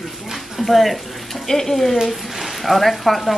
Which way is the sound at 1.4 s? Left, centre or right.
Centre.